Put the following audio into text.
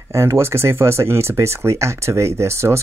And what's going to say first that you need to basically activate this. So let's